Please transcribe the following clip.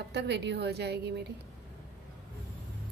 तब तक रेडी हो जाएगी मेरी।